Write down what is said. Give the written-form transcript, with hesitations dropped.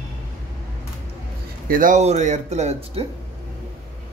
ஏதாவது ஒரு இடத்துல வச்சுட்டு.